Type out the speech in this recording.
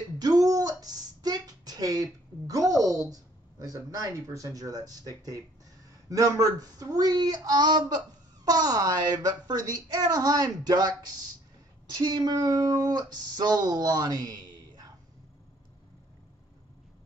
Dual stick tape gold. At least I'm 90% sure that's stick tape. Numbered 3 of 5 for the Anaheim Ducks, Teemu Selanne.